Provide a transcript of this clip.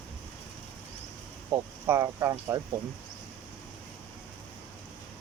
ตกปลากลางสายฝน